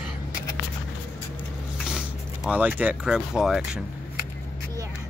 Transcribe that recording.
Oh, I like that crab claw action. Yeah.